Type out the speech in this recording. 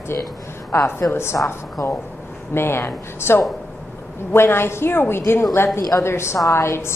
Philosophical man. So when I hear we didn't let the other side